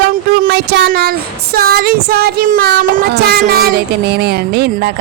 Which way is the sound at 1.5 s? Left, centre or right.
Right.